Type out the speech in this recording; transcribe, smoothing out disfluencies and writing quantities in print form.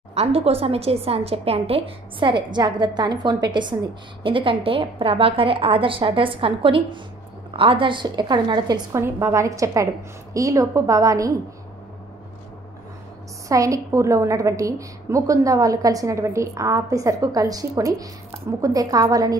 అందుకోసమే చేశా అని చెప్పి అంటే సరే జాగ్రత్త అని ఫోన్ పెట్టేస్తుంది. ఎందుకంటే ప్రభాకరే ఆదర్శ్ అడ్రస్ కనుక్కొని ఆదర్శ్ ఎక్కడున్నాడో తెలుసుకొని భవానీకి చెప్పాడు. ఈలోపు భవానీ సైనిక్పూర్లో ఉన్నటువంటి ముకుంద వాళ్ళు కలిసినటువంటి ఆ ఆఫీసర్కు కలిసి కొని ముకుందే కావాలని.